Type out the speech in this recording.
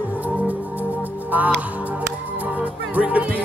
Bring the beat.